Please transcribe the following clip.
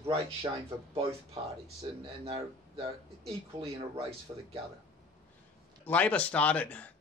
Great shame for both parties, and they're equally in a race for the gutter. Labor started.